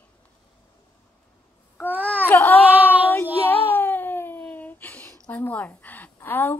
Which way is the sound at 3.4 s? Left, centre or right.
Left.